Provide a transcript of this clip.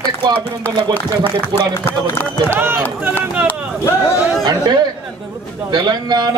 ఎక్కువ అభినందనలకు వచ్చిన సంగతి కూడా నేను సందర్భంగా గుర్తు చేస్తా ఉన్నాను. అంటే తెలంగాణ.